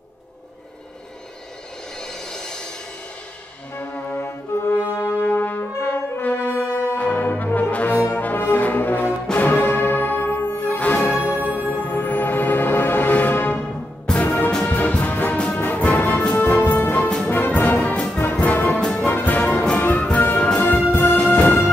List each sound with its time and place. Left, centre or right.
2.0 s a sound: centre
3.8 s brass instrument: left
4.2 s brass instrument: left
5.2 s brass instrument: left
5.8 s brass instrument: left
11.1 s music: right
11.7 s music: left
15.3 s music: centre
15.6 s music: left
17.9 s music: centre
18.8 s music: centre
19.0 s music: left
21.3 s music: left